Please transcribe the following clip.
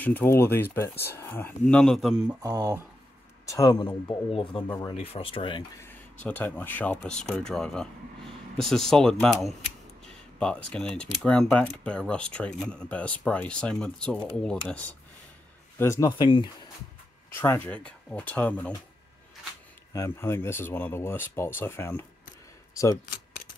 To all of these bits, none of them are terminal, but all of them are really frustrating. So I take my sharpest screwdriver. This is solid metal, but it's going to need to be ground back, bit of rust treatment and a bit of spray. Same with sort of all of this. There's nothing tragic or terminal. I think this is one of the worst spots I found. So